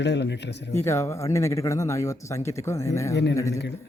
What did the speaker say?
ಗಿಡ ಎಲ್ಲ ನೆಟ್ಟರೆ ಸರ್? ಈಗ ಹಣ್ಣಿನ ಗಿಡಗಳನ್ನು ನಾವು ಇವತ್ತು ಸಾಂಕೇತಿಕ ಏನೇನು ಗಿಡ?